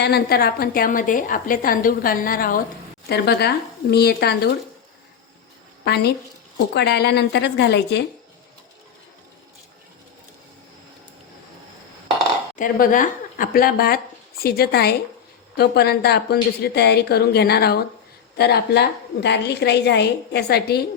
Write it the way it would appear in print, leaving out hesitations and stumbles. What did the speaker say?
त्यानंतर आपण त्यामध्ये आपले तांदूळ घालणार आहोत. तर बघा, मी हे तांदूळ पाणीत उकडायल्यानंतरच घालायचे. तर बघा, आपला भात शिजत आहे, तोपर्यंत आपण दुसरी तयारी करून घेणार आहोत. तर आपला गार्लिक राईस आहे, त्यासाठी.